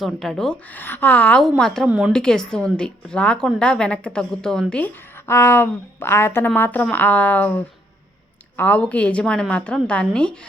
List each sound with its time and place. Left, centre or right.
0.0 s speech: centre
0.7 s a woman's voice: left
1.4 s speech: centre
1.9 s speech: centre
2.1 s a woman's voice: centre
5.3 s a woman's voice: left; by 10.3 s centre